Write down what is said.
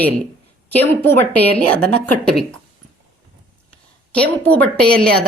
ಕೆಂಪು ಬಟ್ಟೆಯಲ್ಲಿ ಅದನ್ನು ಕಟ್ಟಬೇಕು. ಕೆಂಪು ಬಟ್ಟೆಯಲ್ಲಿ ಅದನ್ನು.